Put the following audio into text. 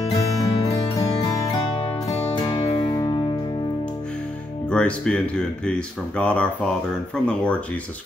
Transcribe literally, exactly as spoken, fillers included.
Grace be unto you and peace from God our Father and from the Lord Jesus